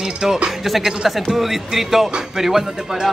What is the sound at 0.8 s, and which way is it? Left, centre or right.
Music, centre.